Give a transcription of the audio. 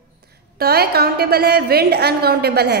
Toy countable है, wind uncountable है।